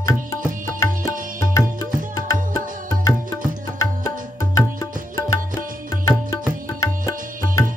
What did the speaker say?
मेरे दिलदार दिलदार तू ही।